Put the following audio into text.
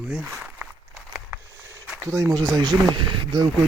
Tutaj może zajrzymy do